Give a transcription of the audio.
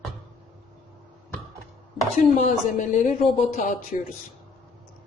Bütün malzemeleri robota atıyoruz.